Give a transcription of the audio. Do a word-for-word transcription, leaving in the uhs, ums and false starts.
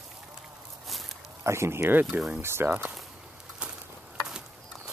I can hear it doing stuff.